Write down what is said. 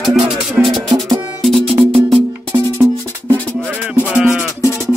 Epa.